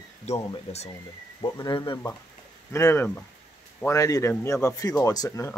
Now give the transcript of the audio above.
Don't make the sound there. But me no remember. Me no remember. One idea them, me I got figure out something.